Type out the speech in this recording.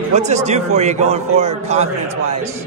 What's this do for you going forward, confidence-wise?